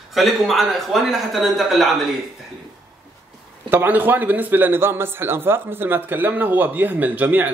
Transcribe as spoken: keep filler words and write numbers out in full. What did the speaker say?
خليكم معنا إخواني لحتى ننتقل لعملية التحليل. طبعا إخواني بالنسبة لنظام مسح الأنفاق مثل ما تكلمنا هو بيهمل جميع.